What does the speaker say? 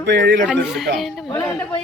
ഇപ്പൊ 7 കിലോ എടുത്തിട്ടുണ്ട് കേട്ടോ.